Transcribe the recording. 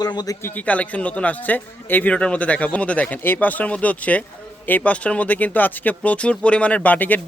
মধ্যে কি কি কালেকশন নতুন আসছে এই ভিডিওটার মধ্যে দেখাবো। মধ্যে দেখেন এই পাঁচটার মধ্যে হচ্ছে, এই পাঁচটার মধ্যে কিন্তু আজকে প্রচুর পরিমাণের বাটিকের।